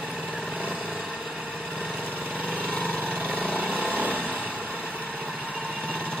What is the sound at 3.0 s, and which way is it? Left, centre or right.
Vehicle, right.